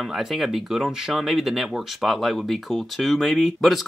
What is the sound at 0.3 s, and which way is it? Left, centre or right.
Speech, centre.